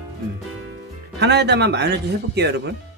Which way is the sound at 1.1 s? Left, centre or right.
Right.